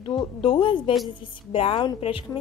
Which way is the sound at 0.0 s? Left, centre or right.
Left.